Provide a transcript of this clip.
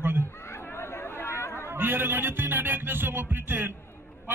Kodhi. Diere go nyithindo adek ne somo Britain.